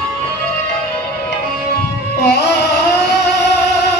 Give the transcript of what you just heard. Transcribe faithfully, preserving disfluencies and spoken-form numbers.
(no speech)